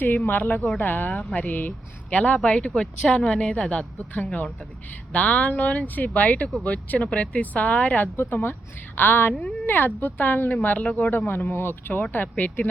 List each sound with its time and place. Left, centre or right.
0.0 s speech: left
8.1 s speech: left
11.3 s speech: left